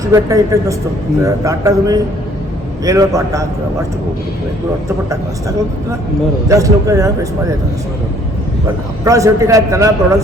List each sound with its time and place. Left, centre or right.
0.0 s a man's voice: centre
6.5 s a man's voice: centre
9.0 s a man's voice: centre